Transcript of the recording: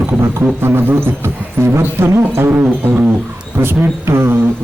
ಮಾಡ್ಕೋಬೇಕು ಅನ್ನೋದು ಇತ್ತು. ಇವತ್ತೂ ಅವರು ಪ್ರೆಸ್ ಮೀಟ್.